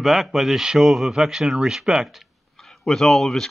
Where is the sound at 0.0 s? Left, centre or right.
Centre.